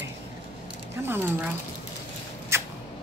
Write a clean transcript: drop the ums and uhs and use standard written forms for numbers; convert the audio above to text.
Come on, Monroe.